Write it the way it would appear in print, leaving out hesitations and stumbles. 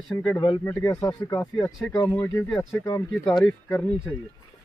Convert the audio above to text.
के डेवलपमेंट के हिसाब से काफ़ी अच्छे काम हुए, क्योंकि अच्छे काम की तारीफ़ करनी चाहिए।